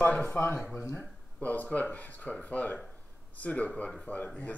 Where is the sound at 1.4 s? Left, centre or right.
Left.